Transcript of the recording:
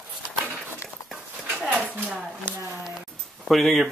That's not nice. What do you think your